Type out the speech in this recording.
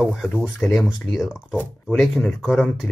أو حدوث تلامس للاقطاب، ولكن ال current.